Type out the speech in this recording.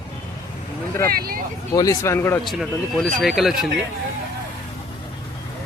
ముందర police van కూడా వచ్చినట్టుంది, పోలీస్ వెహికల్ వచ్చింది.